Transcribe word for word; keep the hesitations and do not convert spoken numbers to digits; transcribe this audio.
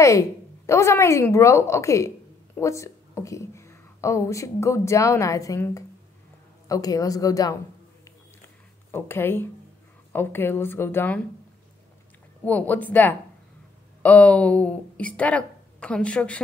Hey, that was amazing, bro. Okay, what's... Okay. Oh, we should go down, I think. Okay, let's go down. Okay. Okay, let's go down. Whoa, what's that? Oh, is that a construction?